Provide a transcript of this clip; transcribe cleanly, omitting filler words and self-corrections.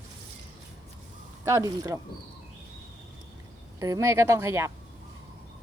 ก็เอาดินกลบ หรือไม่ก็ต้องขยับ